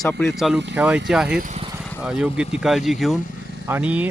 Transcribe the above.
सापळे चालू ठेवायचे आहेत, योग्य ती काळजी घेऊन. आणि.